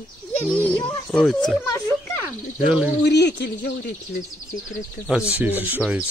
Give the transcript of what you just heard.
Eu asta Uite. Cu mă jucam. Urechile, ia urechile să ții, cred că Aici și aici.